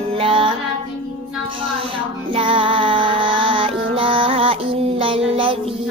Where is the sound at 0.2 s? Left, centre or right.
Centre.